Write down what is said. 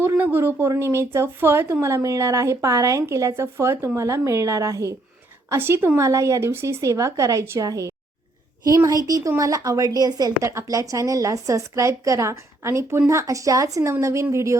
पूर्ण गुरुपौर्णिमेचं फळ तुम्हाला मिळणार आहे, पारायण केल्याचं फळ तुम्हाला मिळणार आहे. अशी तुम्हाला या दिवशी सेवा करायची आहे. ही माहिती तुम्हाला आवडली असेल तर आपल्या चॅनलला सबस्क्राईब करा आणि पुन्हा अशाच नवनवीन व्हिडिओ.